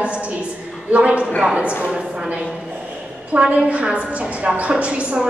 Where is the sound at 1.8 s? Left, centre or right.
Centre.